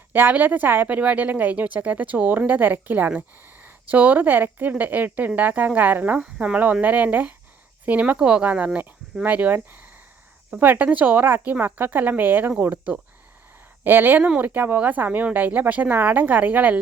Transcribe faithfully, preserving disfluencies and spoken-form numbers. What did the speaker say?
രാവിലത്തെ ചായ പരിപാടിയെല്ലാം കഴിഞ്ഞ് ഉച്ചക്കത്തെ ചോറിന്റെ തിരക്കിലാണ്. ചോറ് തിരക്ക് ഇട്ട് ഉണ്ടാക്കാൻ കാരണം നമ്മൾ ഒന്നരേന്റെ സിനിമക്ക് പോകാമെന്ന് പറഞ്ഞ് മരുവൻ. അപ്പോൾ പെട്ടെന്ന് ചോറാക്കി മക്കൾക്കെല്ലാം വേഗം കൊടുത്തു. ഇലയൊന്നും മുറിക്കാൻ പോകാൻ സമയമുണ്ടായില്ല. പക്ഷേ നാടൻ കറികളെല്ലാം.